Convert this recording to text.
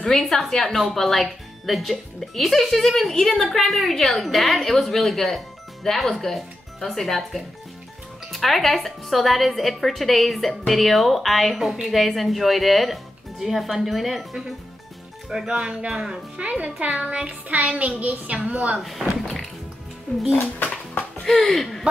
Green sauce, yeah, no, but like you say she's even eating the cranberry jelly. That, it was really good. That was good. I'll say that's good. All right, guys, so that is it for today's video. I hope you guys enjoyed it. Did you have fun doing it? Mm-hmm. We're going to Chinatown next time and get some more.